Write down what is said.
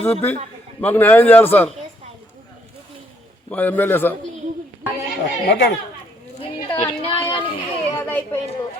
చూపి మాకు న్యాయం చేయాలి సార్ మా ఎమ్మెల్యే సార్. మాట్లాడు. ఇంత అన్యాయానికి అదైపోయింది.